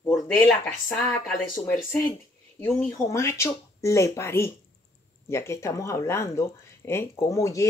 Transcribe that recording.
Bordé la casaca de su merced y un hijo macho le parí. Y aquí estamos hablando cómo.